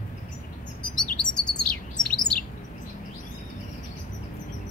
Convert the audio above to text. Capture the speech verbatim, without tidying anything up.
(no speech)